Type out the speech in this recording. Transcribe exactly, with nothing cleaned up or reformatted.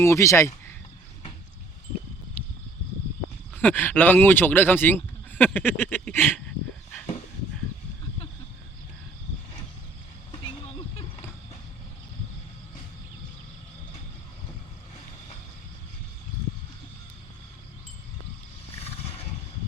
งูพี่ชัย ระวังงูฉกเด้อคำสิง สิงงง